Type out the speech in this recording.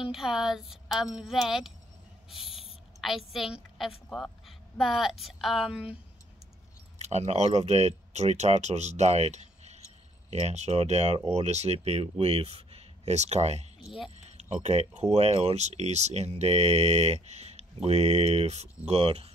Hers Red, I think, I forgot. But and all of the three turtles died. Yeah, so they are all sleeping with Sky. Yeah. Okay, who else is in the with God?